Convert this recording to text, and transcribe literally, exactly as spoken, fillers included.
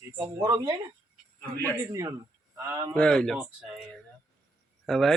તો ઓરો બી ને. જોઈ લો. હવે.